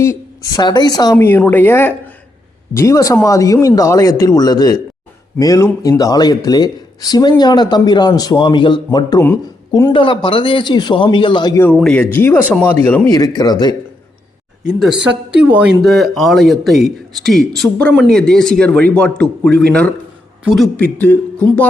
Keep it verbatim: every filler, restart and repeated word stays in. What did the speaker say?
சடைசாமியினுடைய ஜீவசமாதியும் இந்த ஆலயத்தில் உள்ளது. மேலும் இந்த ஆலயத்திலே சிவஞான தம்பிரான் சுவாமிகள் மற்றும் குண்டல பரதேசி சுவாமிகள் ஆகியோருடைய ஜீவசமாதிகளும் இருக்கிறது. இந்த சக்தி வாய்ந்த ஆலயத்தை ஸ்ரீ சுப்பிரமணிய தேசிகர் வழிபாட்டு குழுவினர் புதுப்பித்து கும்பா.